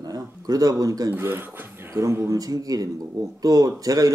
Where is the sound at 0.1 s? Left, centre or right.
Right.